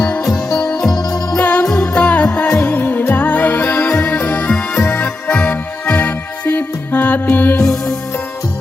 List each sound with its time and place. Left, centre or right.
0.6 s organ: centre
0.9 s music: left
1.4 s jingle bell: centre
1.7 s music: centre; by 3.8 s left
4.0 s music: centre